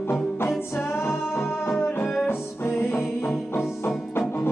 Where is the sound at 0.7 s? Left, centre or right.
Left.